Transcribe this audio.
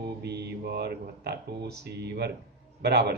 બી વર્ગ વત્તા 2c વર્ગ બરાબર.